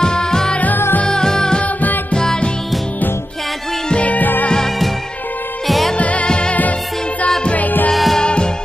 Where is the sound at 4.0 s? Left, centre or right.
Left.